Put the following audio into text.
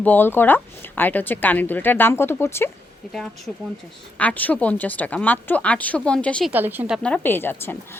বল করা। আর এটা হচ্ছে কানের দুল। এটার দাম কত পড়ছে? এটা 850। 850 টাকা, মাত্র 850 এই কালেকশনটা আপনারা পেয়ে যাচ্ছেন।